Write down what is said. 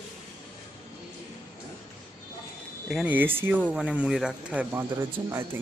এখানে এসিও মানে মুড়ে রাখতে হয় বাঁদরের জন্য, I think.